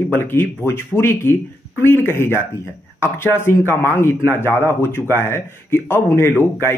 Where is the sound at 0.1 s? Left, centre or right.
Left.